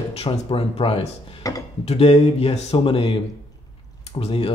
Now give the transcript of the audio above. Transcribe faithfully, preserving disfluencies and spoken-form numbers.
Transparent price. Today we have so many.